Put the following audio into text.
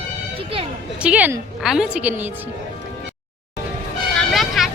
Chicken. Chicken, আমিও chicken নিয়েছি। আমরা।